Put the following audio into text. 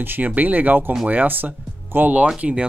Plantinha bem legal como essa, coloquem dentro.